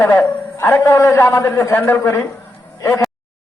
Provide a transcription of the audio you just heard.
আরেকটা হলো যে আমাদের যে স্যান্ডেল করি।